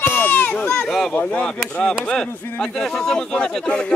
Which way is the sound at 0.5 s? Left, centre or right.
Centre.